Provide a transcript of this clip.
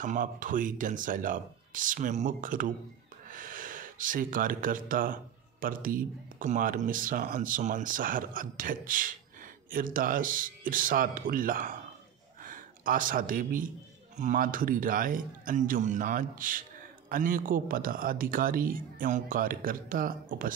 समाप्त हुई जनसैलाब, जिसमें मुख्य रूप से कार्यकर्ता प्रदीप कुमार मिश्रा, अंशुमन शहर अध्यक्ष इरशाद उल्लाह, आशा देवी, माधुरी राय, अंजुम नाज, अनेकों पदाधिकारी एवं कार्यकर्ता उपस्थित।